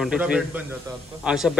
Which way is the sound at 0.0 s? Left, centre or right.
Centre.